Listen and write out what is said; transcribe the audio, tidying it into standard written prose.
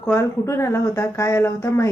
Call कुठून आला होता, काय आला होता माहिती.